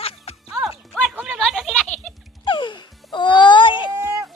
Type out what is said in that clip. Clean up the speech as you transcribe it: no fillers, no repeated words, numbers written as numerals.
โอ้ย คุ้มเดือดร้อนสิได้ โอ้ย